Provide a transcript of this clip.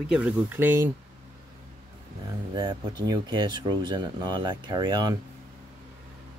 We give it a good clean and put the new case screws in it and all that carry on.